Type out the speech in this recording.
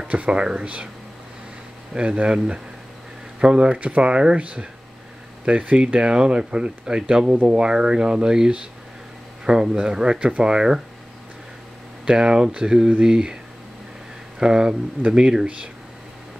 Rectifiers. And then from the rectifiers, they feed down. I double the wiring on these from the rectifier down to the meters.